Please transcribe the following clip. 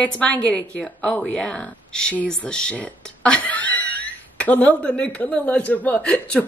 Etmen gerekiyor. Oh yeah. She's the shit. Kanal da ne kanal acaba? Çok